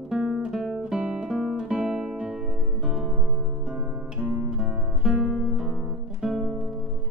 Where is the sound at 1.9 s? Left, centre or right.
Centre.